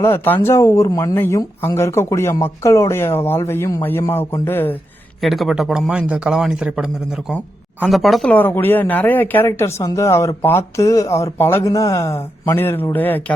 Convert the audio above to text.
தஞ்சாவூர் மண்ணையும் அங்கே இருக்கக்கூடிய மக்களுடைய வாழ்வையும் மையமாக கொண்டு எடுக்கப்பட்ட படமாக இந்த களவாணி திரைப்படம் இருந்திருக்கும். அந்த படத்தில் வரக்கூடிய நிறைய கேரக்டர்ஸ் வந்து அவர் பார்த்து அவர் பழகுன மனிதர்களுடைய.